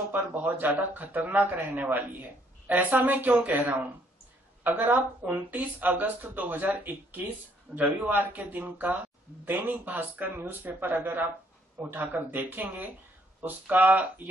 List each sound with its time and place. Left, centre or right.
0.1 s a woman's voice: right